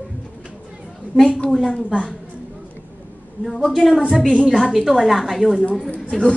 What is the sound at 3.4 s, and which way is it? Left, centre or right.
A woman's voice, centre.